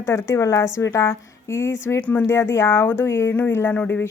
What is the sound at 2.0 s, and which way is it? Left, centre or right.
Speech, centre.